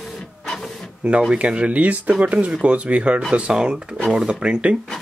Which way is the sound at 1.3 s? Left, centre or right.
Right.